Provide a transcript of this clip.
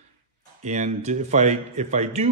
And if I do